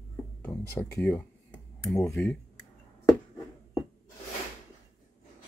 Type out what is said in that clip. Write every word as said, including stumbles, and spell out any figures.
Então isso aqui, ó, removi.